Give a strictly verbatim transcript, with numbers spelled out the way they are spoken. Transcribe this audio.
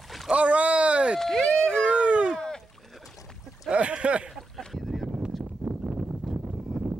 All right!